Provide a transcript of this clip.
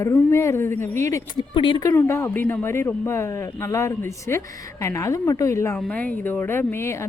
அருமையாக இருந்ததுங்க. வீடு இப்படி இருக்கணும்டா அப்படின்ன மாதிரி ரொம்ப நல்லா இருந்துச்சு. அண்ட் அது மட்டும் இல்லாமல் இதோட.